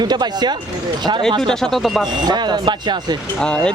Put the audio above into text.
দুটো বাচ্চা। এই দুইটার সাথেও তো বাচ্চা আছে। এই।